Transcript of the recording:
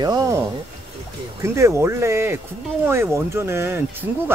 근데 원래 금붕어의 원조는 중국.